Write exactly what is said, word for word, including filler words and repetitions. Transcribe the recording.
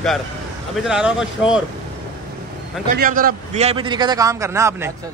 घर। अब इधर आ रहा होगा शोर। अंकल जी आप जरा वीआईपी तरीके से काम करना है आपने। अच्छा।